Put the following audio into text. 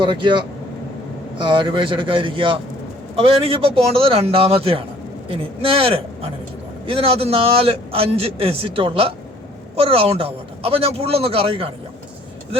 കുറയ്ക്കുക, റിവേഴ്സ് എടുക്കാതിരിക്കുക. അപ്പോൾ എനിക്കിപ്പോൾ പോകേണ്ടത് രണ്ടാമത്തെയാണ്. ഇനി നേരെ ആണ് എനിക്ക് പോകേണ്ടത്. ഇതിനകത്ത് 4-5 എക്സിറ്റുള്ള ഒരു റൗണ്ട് ആവട്ടെ. അപ്പോൾ ഞാൻ ഫുള്ളൊന്ന് കറങ്ങി കാണിക്കാം. ഇത്.